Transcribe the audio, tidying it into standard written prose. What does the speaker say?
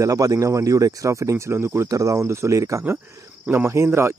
இதெல்லாம் பார்த்தீங்கன்னா வண்டியோட எக்ஸ்ட்ரா ஃபிட்டிங்ஸில் வந்து கொடுத்துறதா வந்து சொல்லியிருக்காங்க. இந்த மஹேந்திரா.